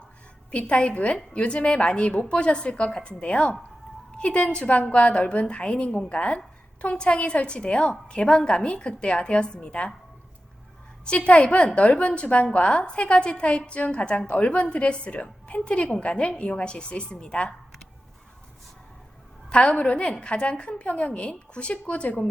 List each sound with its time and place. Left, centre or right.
0.5 s a woman's voice: left
11.0 s a woman's voice: centre
19.5 s a woman's voice: left